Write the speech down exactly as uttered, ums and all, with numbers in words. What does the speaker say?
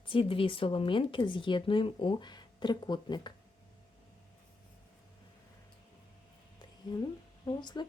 Ці дві соломинки з'єднуємо у трикутник. Один вузлик.